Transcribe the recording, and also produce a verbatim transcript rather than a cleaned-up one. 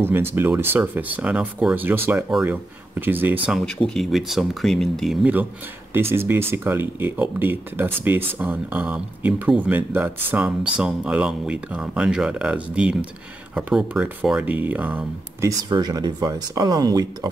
Improvements below the surface. And of course, just like Oreo, which is a sandwich cookie with some cream in the middle, this is basically a update that's based on um, improvement that Samsung along with um, Android has deemed appropriate for the um, this version of the device, along with, of